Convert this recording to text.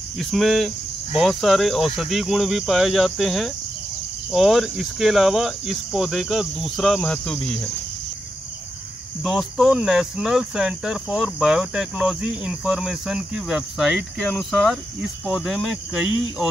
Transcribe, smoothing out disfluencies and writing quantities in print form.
इसमें बहुत सारे औषधीय गुण भी पाए जाते हैं और इसके अलावा इस पौधे का दूसरा महत्व भी है। दोस्तों, National Centre for Biotechnology Information की वेबसाइट के अनुसार इस पौधे में कई।